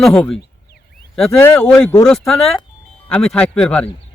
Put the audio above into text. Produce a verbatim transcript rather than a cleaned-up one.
হবি, যাতে ওই গোরস্থানে আমি থাকতে পারি।